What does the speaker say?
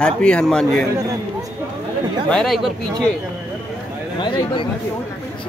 Happy Hanuman Jayanti. Myra एक बार पीछे, मायरा एक बार पीछे।